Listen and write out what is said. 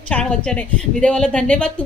छान वचन आहे. मी देवाला धन्यवाद.